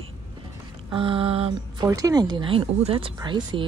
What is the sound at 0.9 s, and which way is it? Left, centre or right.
Speech, centre.